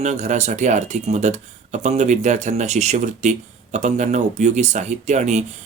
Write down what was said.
घरासाठी आर्थिक मदत, अपंग विद्यार्थ्यांना शिष्यवृत्ती, अपंगांना उपयोगी साहित्य आणि